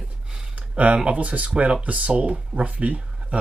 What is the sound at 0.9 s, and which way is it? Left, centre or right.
Speech, right.